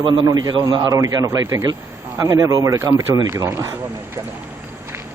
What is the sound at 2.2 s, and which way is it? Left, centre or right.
Speech, right.